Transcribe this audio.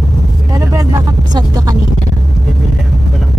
Pero Brad, bakit sad ka kanina? Bibili ko lang.